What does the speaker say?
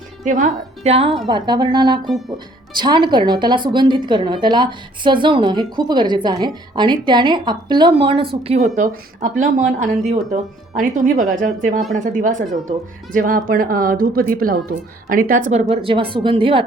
तेव्हा त्या वातावरणाला खूप छान करणं, त्याला सुगंधित करणं, त्याला सजवणं हे खूप गरजेचं आहे आणि त्याने आपलं मन सुखी होतं, आपलं मन आनंदी होतं. आणि तुम्ही बघा, जेव्हा आपण असा दिवा सजवतो, जेव्हा आपण धूपदीप लावतो आणि त्याचबरोबर जेव्हा सुगंधी.